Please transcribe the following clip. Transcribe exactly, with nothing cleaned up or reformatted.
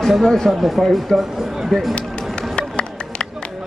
サザエさんの替え歌で。